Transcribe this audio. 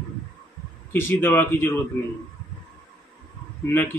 किसी दवा की ज़रूरत नहीं है, न।